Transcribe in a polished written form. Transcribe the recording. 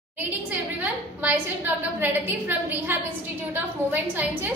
Greetings everyone, myself Dr. Pranati from Rehab Institute of Movement Sciences.